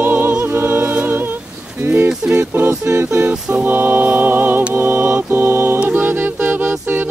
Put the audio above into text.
Боже, і світ просвітив, слава Тобі. В тебе, Сину.